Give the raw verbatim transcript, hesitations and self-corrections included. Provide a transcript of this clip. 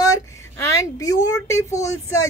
And beautiful सा।